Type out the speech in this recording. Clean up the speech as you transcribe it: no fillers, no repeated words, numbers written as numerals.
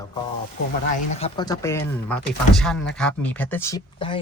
แล้วก็พวงมาลัยนะครับก็จะเป็น multifunction นะครับ มี paddle shift ได้